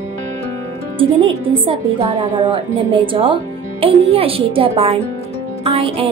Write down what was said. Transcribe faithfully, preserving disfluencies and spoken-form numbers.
ဒီကနေ့တင်ဆက်ပေးသွားတာကတော့နာမည်ကျော်အိန္ဒိယရေတပ်ပိုင် I N.